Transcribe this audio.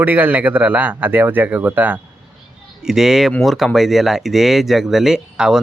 ರೌಡಿಗಳು ನೆಗೆದ್ರಲ್ಲ, ಅದ್ಯಾವ ಜಾಗ ಗೊತ್ತಾ? ಇದೇ ಮೂರು ಕಂಬ ಇದೆಯಲ್ಲ, ಇದೇ ಜಾಗದಲ್ಲಿ ಆ ಒಂದು.